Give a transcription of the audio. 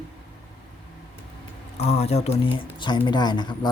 อ๋อเจ้าตัวนี้ใช้ไม่ได้นะครับ